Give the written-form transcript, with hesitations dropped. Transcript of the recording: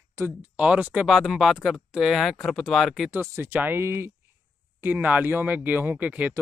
तो और उसके बाद हम बात करते हैं खरपतवार की। तो सिंचाई की नालियों में गेहूं के खेतों।